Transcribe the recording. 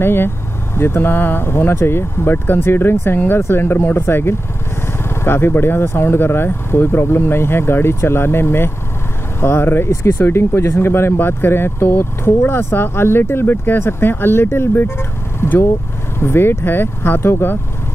नहीं है जितना होना चाहिए, but considering single cylinder motorcycle काफ़ी बढ़िया सा साउंड कर रहा है, कोई प्रॉब्लम नहीं है गाड़ी चलाने में। और इसकी सीटिंग पोजीशन के बारे में बात करें तो थोड़ा सा a little bit कह सकते हैं, a little bit जो वेट है हाथों का।